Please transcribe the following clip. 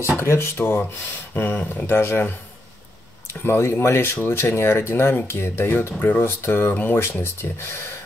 Секрет, что даже малейшее улучшение аэродинамики дает прирост мощности.